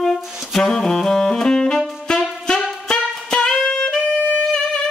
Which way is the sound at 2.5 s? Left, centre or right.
Centre.